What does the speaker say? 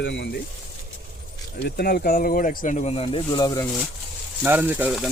విధంగా ఉంది. విత్తనాల కలర్ కూడా ఎక్సలెంట్గా ఉందండి. గులాబీ రంగు, నారింజ కలర్.